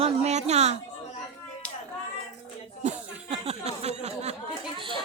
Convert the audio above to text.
Mayat niya.